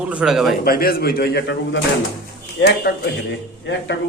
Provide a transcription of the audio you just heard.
1500 টাকা ভাই। ভাই বেচবই তো, এই একটা কবুতর দেন না, একটা রে একটা।